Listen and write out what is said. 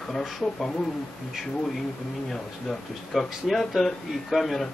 Хорошо, по-моему, ничего и не поменялось. Да, то есть как снято, и камера.